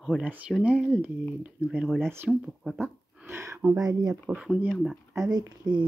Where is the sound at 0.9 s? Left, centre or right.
Right.